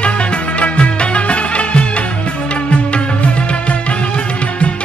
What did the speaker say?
(no speech)